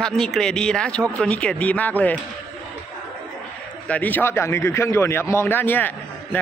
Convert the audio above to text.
ครับนี่เกรดดีนะโช้คตัวนี้เกรดดีมากเลย แต่ที่ชอบอย่างหนึ่งคือเครื่องยนต์เนี่ยมองด้านเนี้ยนะ